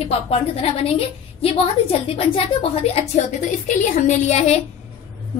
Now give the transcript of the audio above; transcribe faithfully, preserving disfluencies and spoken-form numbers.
Popcorn की तरह बनेंगे। ये बहुत ही जल्दी बन जाते हैं, बहुत ही अच्छे होते हैं। तो इसके लिए हमने लिया है।